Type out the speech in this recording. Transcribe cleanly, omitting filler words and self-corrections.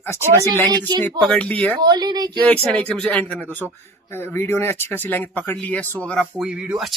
अच्छी खासी लेंथ इसने पकड़ ली है। एक सेकंड, मुझे एंड करने दो। सो वीडियो ने अच्छी खासी लेंथ पकड़ ली है। सो अगर आपको ये वीडियो अच्छी